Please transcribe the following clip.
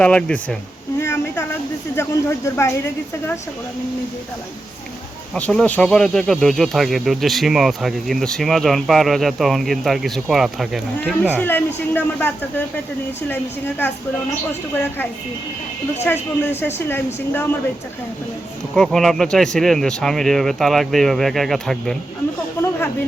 তালাক দিচ্ছেন? হ্যাঁ, আমি তালাক দিছি। যখন ধৈর্যের বাইরে গেছে গা, সেখন আমি নিজেই তালাক দিছি। আসলে সবারই তো একটা ধৈর্য থাকে, ধৈর্যের সীমাও থাকে, কিন্তু সীমা যখন পার হয়ে যায় তখন কিন্তু আর কিছু করা থাকে না, ঠিক হ্যাঁ, আমি না? সেলাই মেশিনটা আমার বাচ্চাকে পেটে নিয়ে সেলাই মেশিনের কাজ করে অনেক কষ্ট করে খাইছি, কিন্তু শেষ পর্যন্ত এসে সেলাই মেশিনটাও আমার বাচ্চা খাইয়া ফেলেছে। তো কখন আপনি চাইছিলেন যে স্বামীর এভাবে তালাক দিয়ে এভাবে একা একা থাকবেন? আমি কখনো ভাবি।